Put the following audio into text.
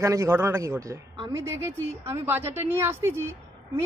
এখানে কি ঘটনাটা কি ঘটেছে? আমি দেখেছি, আমি বাজারটা নিয়ে আসতেছি।